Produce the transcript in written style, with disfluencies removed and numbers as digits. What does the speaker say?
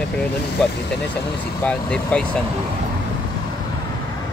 De febrero de 2004, Intendencia Municipal de Paysandú.